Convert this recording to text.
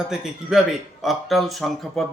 থেকে কিভাবে অক্টাল সংখ্যা।